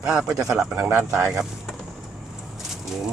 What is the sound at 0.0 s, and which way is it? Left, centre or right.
Speech, centre.